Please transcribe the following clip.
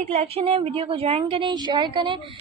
Collection है। Video को join करें, शेयर करें।